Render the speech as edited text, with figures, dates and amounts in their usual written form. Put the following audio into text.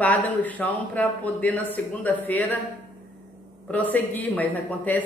No chão para poder na segunda-feira prosseguir, mas acontece.